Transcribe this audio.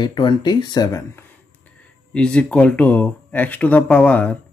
27 is equal to x to the power.